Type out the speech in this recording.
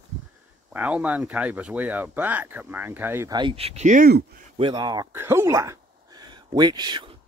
Well, Mancavers, we are back at Man Cave HQ with our cooler, which